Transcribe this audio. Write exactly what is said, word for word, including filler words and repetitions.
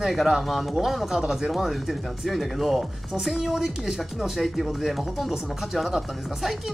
ないから、まあ、あのごマナのカードがゼロマナで打てるっていうのは強いんだけど、その専用デッキでしか機能しないっていうことで、まあ、ほとんどその価値はなかったんですが、最近。